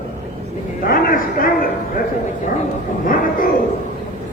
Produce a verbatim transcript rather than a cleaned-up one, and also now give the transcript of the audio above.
Tanah setahun, Amana.